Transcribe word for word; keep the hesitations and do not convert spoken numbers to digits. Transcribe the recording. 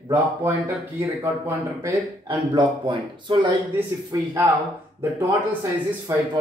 Block pointer, key record pointer pair and block pointer. So like this, if we have the total size is five.